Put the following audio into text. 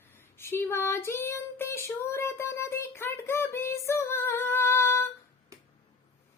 ಶಿವಾಜಿಯಂತೆ ಶೂರತನದಿ ಖಡ್ಗ ಬೀಸುವ.